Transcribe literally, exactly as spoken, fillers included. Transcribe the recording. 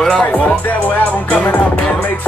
Pray for the Devil album coming out, man. May.